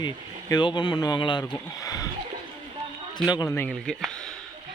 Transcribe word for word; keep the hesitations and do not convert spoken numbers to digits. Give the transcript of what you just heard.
இது ஓப்பன் பண்ணுவாங்களா இருக்கும் சின்ன குழந்தைங்களுக்கு.